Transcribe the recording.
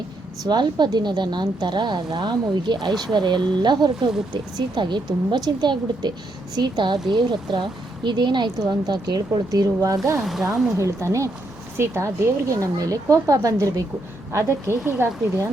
ಸ್ವಲ್ಪ ದಿನದ ನಂತರ ರಾಮುವಿಗೆ ಐಶ್ವರ್ಯ ಎಲ್ಲ ಹೊರಟು ಹೋಗುತ್ತೆ. ಸೀತಾಗೆ ತುಂಬ ಚಿಂತೆ ಆಗ್ಬಿಡುತ್ತೆ. ಸೀತಾ ದೇವ್ರ ಹತ್ರ ಇದೇನಾಯಿತು ಅಂತ ಕೇಳ್ಕೊಳ್ತಿರುವಾಗ ರಾಮು ಹೇಳ್ತಾನೆ, ಸೀತಾ, ದೇವ್ರಿಗೆ ನಮ್ಮ ಮೇಲೆ ಕೋಪ ಬಂದಿರಬೇಕು, ಅದಕ್ಕೆ ಹೀಗಾಗ್ತಿದೆ.